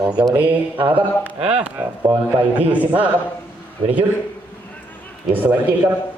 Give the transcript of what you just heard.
ของวันนี้เอาครับ บอลไปที่ 15 ครับวิรยุทธ์ อยู่สวยกิจครับ